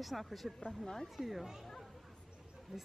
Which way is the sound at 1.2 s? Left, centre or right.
Centre.